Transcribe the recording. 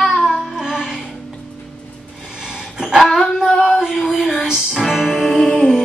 But I know it when I see it.